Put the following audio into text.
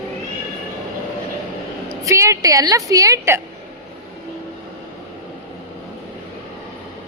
Fiat ಎಲ್ಲ fiat.